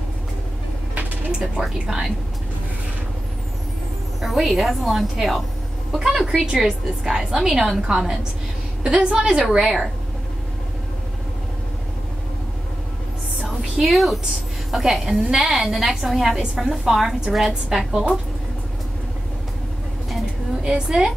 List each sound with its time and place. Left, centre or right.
1.4 s a woman's voice: centre
4.2 s a woman's voice: centre
13.8 s a woman's voice: centre
20.6 s a woman's voice: centre